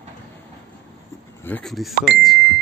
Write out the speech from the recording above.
וכניסות.